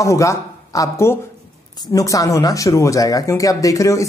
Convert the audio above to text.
होगा, आपको नुकसान होना शुरू हो जाएगा, क्योंकि आप देख रहे हो इस।